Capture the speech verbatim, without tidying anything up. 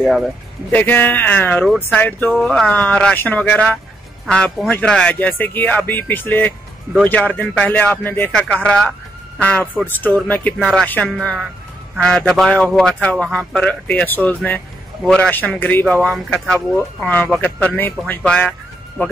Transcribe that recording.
है। देखें, road side तो राशन वगैरह पहुंच रहा है, जैसे कि अभी पिछले दो चार दिन पहले आपने देखा कहरा फूड स्टोर में कितना राशन दबाया हुआ था, वहां पर T S Os ने वो राशन गरीब आवाम का था, वो वक्त पर नहीं पहुंच पाया।